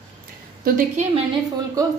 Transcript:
तो देखिए मैंने फूल को